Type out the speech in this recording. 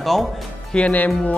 Tốt. Khi anh em mua.